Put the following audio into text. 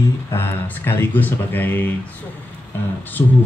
Sekaligus sebagai suhu.